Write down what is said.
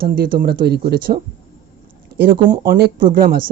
দিয়ে তোমরা তৈরি করেছো। এরকম অনেক প্রোগ্রাম আছে।